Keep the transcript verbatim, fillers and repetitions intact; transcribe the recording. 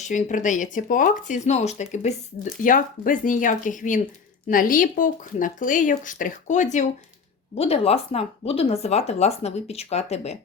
Що він продається по акції. Знову ж таки, без, як, без ніяких він наліпок, наклейок, штрих-кодів. Буде власна, буду називати власна випічка А Т Б.